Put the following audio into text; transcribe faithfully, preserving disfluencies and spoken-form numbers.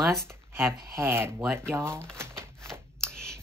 Must have had what, y'all?